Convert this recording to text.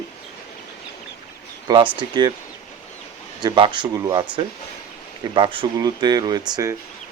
প্লাস্টিকের যে বাক্সগুলো আছে, এই বাক্সগুলোতে রয়েছে।